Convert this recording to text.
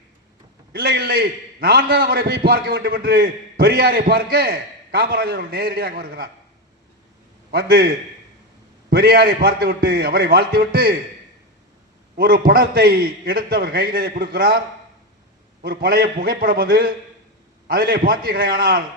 இல்லை இல்லை, நான் தான் அவரை போய் பார்க்க வேண்டும் என்று பெரியாரை பார்க்க காமராஜர் அவர்கள் நேரடியாக வருகிறார். வந்து பெரியாரை பார்த்துவிட்டு அவரை வாழ்த்திவிட்டு ஒரு படத்தை எடுத்து அவர் கையிலே கொடுக்கிறார். ஒரு பழைய புகைப்படம் அது. அதிலே பார்த்தீர்களானால்.